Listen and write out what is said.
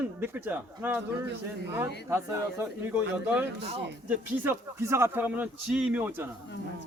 몇 글자? 하나, 둘, 셋, 넷, 다섯, 여섯, 일곱, 여덟. 이제 비석 앞에 가면은 지묘잖아.